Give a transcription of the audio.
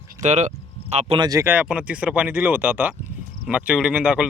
तर आपण जे काय आपण तिसरं पाणी दिलं होतं, आता मागच्या व्हिडिओमध्ये दाखवलं.